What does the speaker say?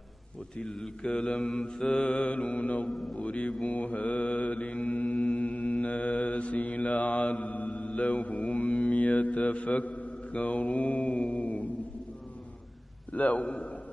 وتلك الأمثال نضربها للناس لعلهم يتفكرون. لو.